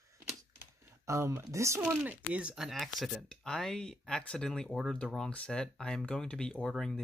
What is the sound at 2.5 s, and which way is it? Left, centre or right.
Speech, centre.